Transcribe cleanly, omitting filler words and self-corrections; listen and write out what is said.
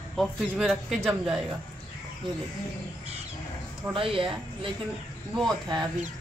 और फ्रिज में रख के जम जाएगा। ये देखिए थोड़ा ही है लेकिन बहुत है अभी।